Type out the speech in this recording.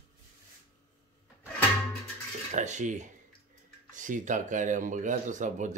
Asta și sita care am băgat-o s-a.